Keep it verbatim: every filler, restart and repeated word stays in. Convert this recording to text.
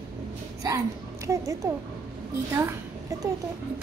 Saan? Kahit ito. Dito? Ito, ito.